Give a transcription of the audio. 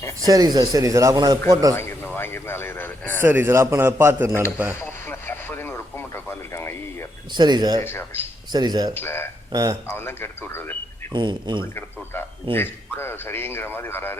சரிங்க சார், சரிங்க சார். அப்போ நான் அதை போட்டேன். வாங்கியிருந்தேன் வாங்கியிருந்தேன் அலையிறாரு. சரி சார், அப்போ நான் பார்த்து நான் அனுப்பேன். தற்போதுன்னு ஒரு கூமுட்டை உட்காந்துருக்காங்க ஐயர். சரி சார். சரி சார். ஆ. அவன் தான் கெடுத்து விடுறது. ம் ம் கெடுத்து விட்டான். கூட சரிங்கிற மாதிரி வராரு.